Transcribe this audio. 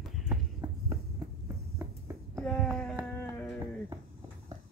Yay!